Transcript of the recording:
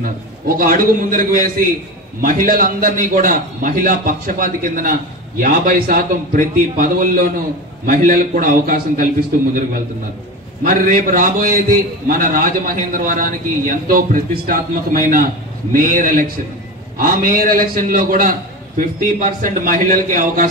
ఒక అడుగు ముందరకు వేసి మహిళలందరినీ కూడా మహిళా పక్షపాతి కిందన 50% ప్రతి పదవుల్లోనూ మహిళలకు కూడా అవకాశం కల్పిస్తూ ముందుకు వెళ్తున్నారు. మరి రేపు రాబోయేది మన రాజమహేంద్రవరానికి ఎంతో ప్రతిష్టాత్మకమైన మేయర్ ఎలక్షన్. ఆ మేయర్ ఎలక్షన్ లో కూడా 50% మహిళలకి అవకాశం.